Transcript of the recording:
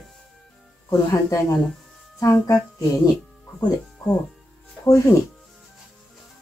この反対側の三角形に、ここでこういうふうに。